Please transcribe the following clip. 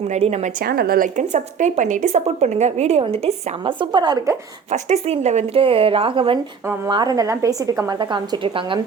முன்னாடி நம்ம சேனலை like and subscribe பண்ணிவிட்டு சப்போர்ட் பண்ணுங்கள். வீடியோ வந்துட்டு செம சூப்பராக இருக்குது. ஃபஸ்ட்டு சீனில் வந்துட்டு ராகவன் மாறன் எல்லாம் பேசிட்டு இருக்க மாதிரி தான் காமிச்சிட்டு இருக்காங்க.